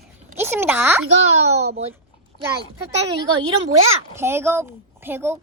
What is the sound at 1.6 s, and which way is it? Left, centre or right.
Speech, centre.